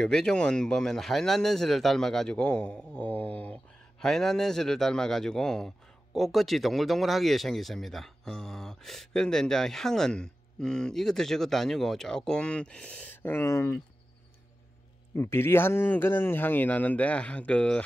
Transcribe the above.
교배종은 보면 하이난넨스를 닮아 가지고 꽃끝이 동글동글하게 생겼습니다. 그런데 이제 향은 이것도 저것도 아니고 조금 비리한 그런 향이 나는데, 그